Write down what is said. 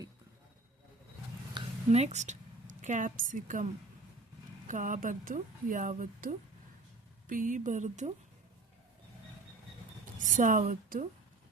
Next capsicum, ಕಾ ಬರ್ದು ಯಾವತ್ತು, ಪಿ ಬರೆದು ಸಾವತ್ತು.